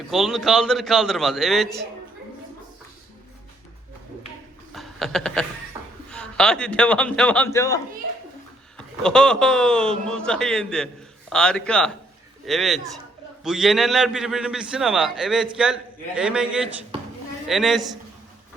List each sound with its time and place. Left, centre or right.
0.1 s a man's voice: centre
4.7 s chuckle: centre
5.7 s a sound: centre
6.1 s a man's voice: centre
9.0 s a man's voice: centre